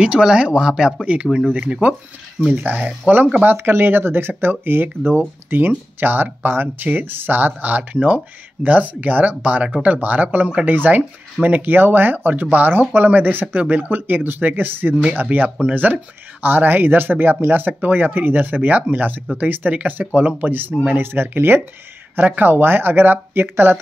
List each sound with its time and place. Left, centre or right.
0.0 s speech: centre; by 3.3 s right
3.5 s speech: right